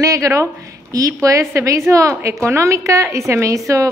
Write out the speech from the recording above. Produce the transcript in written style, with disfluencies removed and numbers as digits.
Negro y pues se me hizo económica y se me hizo